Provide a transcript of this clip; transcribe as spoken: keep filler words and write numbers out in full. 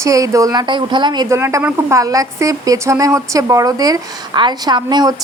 এই দোলনাটাই উঠালাম। এই দোলনাটা আমার খুব ভালো লাগছে। পেছনে হচ্ছে বড়দের আর সামনে হচ্ছে।